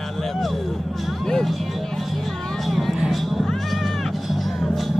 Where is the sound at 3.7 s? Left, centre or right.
Centre.